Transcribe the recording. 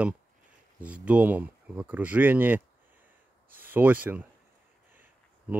С домом в окружении сосен. Ну,